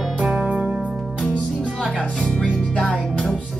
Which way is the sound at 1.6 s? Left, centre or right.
Centre.